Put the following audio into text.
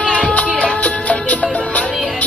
This is Ali.